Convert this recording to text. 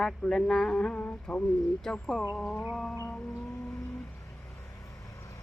รักและนะเขามีเจ้าของ